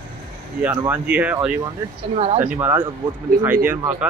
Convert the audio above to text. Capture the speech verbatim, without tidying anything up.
ये हनुमान जी है और ये कौन है? शनि महाराज। शनि महाराज। और वो तुम्हें दिखाई दिया महाकाल।